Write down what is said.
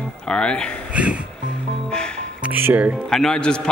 All right. Sure. I know I just